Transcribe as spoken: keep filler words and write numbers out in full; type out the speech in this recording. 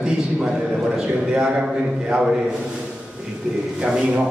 La elaboración de Agamben, que abre este, caminos.